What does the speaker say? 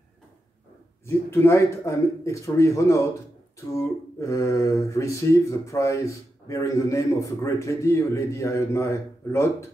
Tonight I'm extremely honored to receive the prize bearing the name of a great lady, a lady I admire a lot,